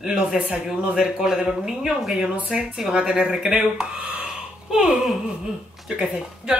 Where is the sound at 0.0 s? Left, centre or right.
Centre.